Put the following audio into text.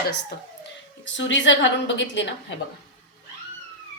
असतं. एक सुरी जर घालून बघितली ना, हे बघा.